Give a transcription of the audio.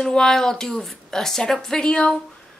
In a while I'll do a setup video.